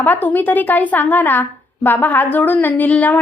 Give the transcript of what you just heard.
बाबा, तुम्ही तरी काही सांगा ना. बाबा हात जोडून नंदिनीला.